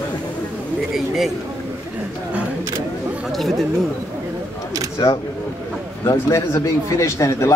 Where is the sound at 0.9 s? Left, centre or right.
Centre.